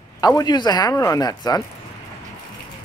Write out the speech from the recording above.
I would use a hammer on that, son.